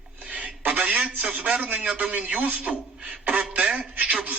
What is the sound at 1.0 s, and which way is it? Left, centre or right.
Speech, right.